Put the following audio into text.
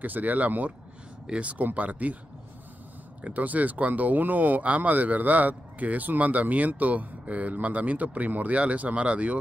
Que sería el amor, es compartir. Entonces, cuando uno ama de verdad, que es un mandamiento, el mandamiento primordial es amar a Dios.